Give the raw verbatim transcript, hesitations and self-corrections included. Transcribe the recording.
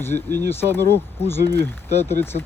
І Nissan Rogue в кузові Т тридцять.